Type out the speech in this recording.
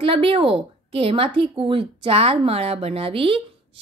મતલબ એવો કે એમાંથી કુલ 4 માળા બનાવી.